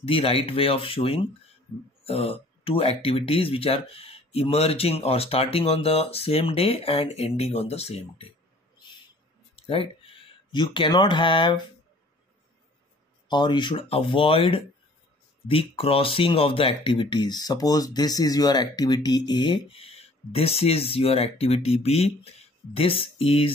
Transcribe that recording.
the right way of showing two activities which are emerging or starting on the same day and ending on the same day, right? You cannot have, or you should avoid the crossing of the activities. Suppose this is your activity A, this is your activity B, this is